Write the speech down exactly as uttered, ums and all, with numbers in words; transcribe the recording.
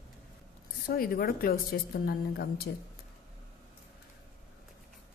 So ఇది కూడా close చేస్తున్నాను గమ్ చేతి.